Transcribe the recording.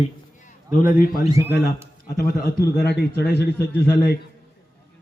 दौलादेवी पाली संघाला. आता मात्र अतुल गराटे चढाईसाठी सज्ज झालाय.